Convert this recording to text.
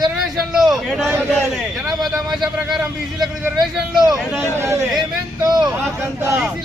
రిజర్వేషన్లు, జనాభా తమాషా ప్రకారం బీసీలకు రిజర్వేషన్లు. మేమెంతో.